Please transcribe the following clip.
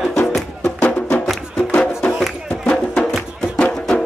(no speech)